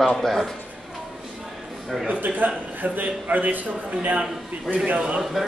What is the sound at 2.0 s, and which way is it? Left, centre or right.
A man's voice, right.